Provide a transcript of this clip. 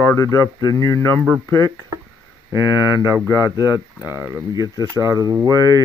Started up the new Numberpic, and I've got that. Let me get this out of the way.